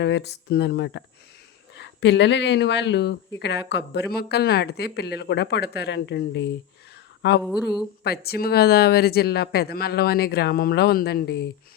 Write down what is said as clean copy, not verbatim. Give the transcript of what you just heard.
నెరవేరుస్తుందనమాట. పిల్లలు లేని వాళ్ళు ఇక్కడ కొబ్బరి మొక్కలు నాటితే పిల్లలు కూడా పుడతారంటండి. ఆ ఊరు పశ్చిమ గోదావరి జిల్లా పెదమల్లం అనే గ్రామంలో ఉందండి.